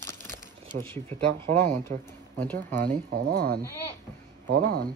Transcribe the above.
That's what she picked out. Hold on, Winter. Winter, honey, hold on. Hold on.